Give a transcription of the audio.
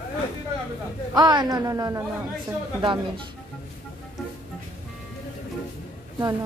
Ah, no. It's damage. No.